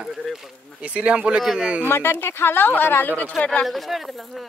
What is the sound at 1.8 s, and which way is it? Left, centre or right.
Speech, left.